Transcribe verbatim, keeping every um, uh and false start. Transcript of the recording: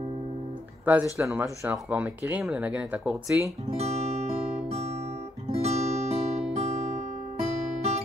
ואז יש לנו משהו שאנחנו כבר מכירים, לנגן את אקורד C.